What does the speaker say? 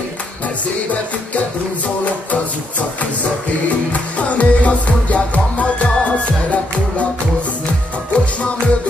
Mert zébetükket brúzolok az utca közepén. Még azt mondják, a magyar szeret mulatozni, a kocsma mögött.